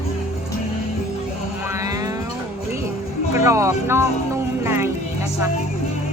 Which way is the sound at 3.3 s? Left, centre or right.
Centre.